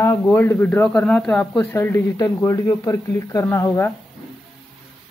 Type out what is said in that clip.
Gold withdraw करना तो आपको cell digital gold के ऊपर क्लिक करना होगा।